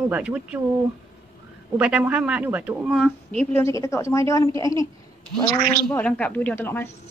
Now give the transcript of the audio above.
Ubat cucu. Ubatan Muhammad ni ubat Tok Umar. Ni belum sakit tekak semua ada dalam BTS ni. Bawa lengkap tu dia telur mas.